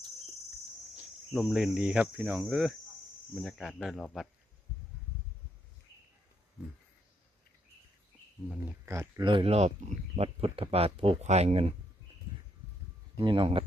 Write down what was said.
ลมลื่นดีครับพี่น้องเออบรรยากาศโดยรอบวัด บรรยากาศเลยรอบวัดพุทธบาทภูควายเงิน มีน้องกระ